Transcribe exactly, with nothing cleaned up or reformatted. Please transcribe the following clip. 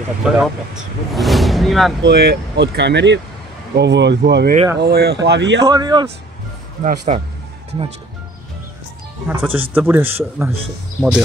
Tako da opet. Snimam, to je od kamere. Ovo je od Huawei-a. Ovo je Huawei-a. On još. Znaš šta? Ti mačka. Mačka, hoćeš da budeš naš model.